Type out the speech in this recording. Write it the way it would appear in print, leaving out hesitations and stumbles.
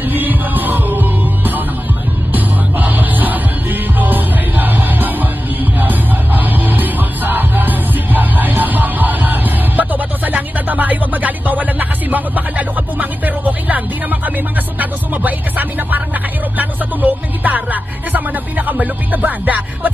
Dito, pagbabagsakan dito, kailangan ng mag-ingat at ang huling bagsakan, sikat ay napapanat. Bato-bato sa langit ang tama ay huwag magalit. Bawal ang nakasimangot, baka lalo ka pumangit. Pero okay lang, di naman kami mga sundalo. Sumabay ka sa amin na parang naka-eroplano sa tunog ng gitara, kasama ng pinakamalupit na banda.